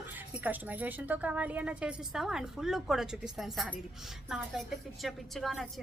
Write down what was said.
మీకు కస్టమైజేషన్తో కావాలి అన్న చేసిస్తాము. And full look కూడా చూపిస్తాను శారీది. నాకైతే పిచ్చ పిచ్చగా నచ్చింది.